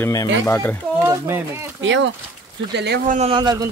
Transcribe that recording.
Meme va a creer. Puro meme. Viejo, su teléfono no anda algún.